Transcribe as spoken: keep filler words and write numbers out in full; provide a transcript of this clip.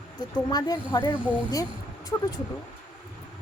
তো তোমাদের ঘরের বউদের ছোট ছোট।